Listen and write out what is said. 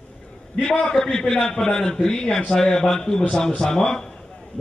Di bawah kepimpinan Perdana Menteri yang saya bantu bersama-sama.